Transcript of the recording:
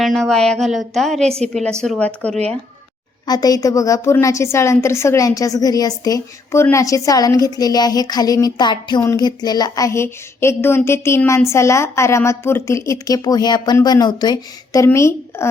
न वाया घालवता रेसिपीला सुरुवात करूया. आता इथं बघा, पुरणाची चाळण तर सगळ्यांच्याच घरी असते. पुरणाची चाळण घेतलेली आहे, खाली मी ताट ठेवून घेतलेलं आहे. एक 2 ते 3 माणसाला आरामात पुरतील इतके पोहे आपण बनवतोय. तर मी